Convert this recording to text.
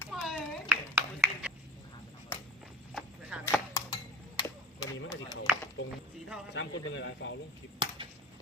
วันนี้มันก็สิเขาตรง สามคนเป็นหลายฟาวลงคลิป